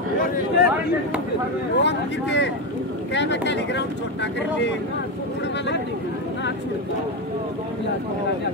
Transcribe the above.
वो किते क्या मैं टेलीग्राम छोटा कर ले।